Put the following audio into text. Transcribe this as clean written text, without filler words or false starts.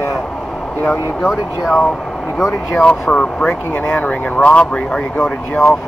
You know, you go to jail for breaking and entering and robbery, or you go to jail.